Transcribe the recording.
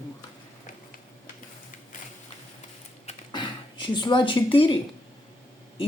Числа 4.